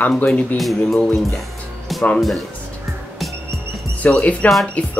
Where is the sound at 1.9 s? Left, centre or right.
Centre.